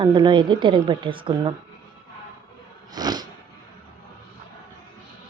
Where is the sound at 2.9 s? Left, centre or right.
Centre.